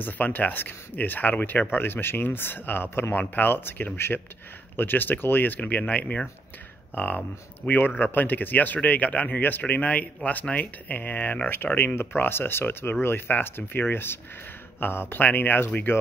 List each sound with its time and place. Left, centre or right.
0.0 s speech: left
11.5 s speech: left